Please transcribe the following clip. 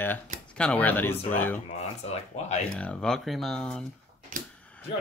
It's kind of weird that he's blue. So like, why? Yeah, Valkyrimon.